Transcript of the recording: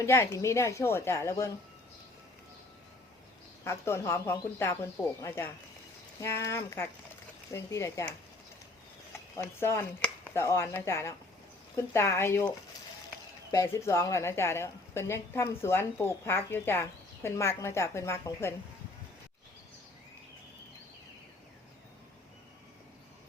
คุณยายสิมีแนวโชว์จ้ะแล้วเบิ่ง ผักต้นหอมของคุณตาเพิ่นปลูกนะจ้ะ งามคักเบิ่งที่ละจ้ะ อ่อนซ่อนสะออนนะจ้ะเนาะ คุณตาอายุ 82แล้วนะจ้ะเนาะเพิ่นยังทำสวนปลูกผักอยู่จ้ะเพิ่นมักนะจ้ะเพิ่นมักของเพิ่น